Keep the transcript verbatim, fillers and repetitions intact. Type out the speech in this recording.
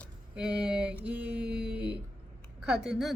예, 이 카드는.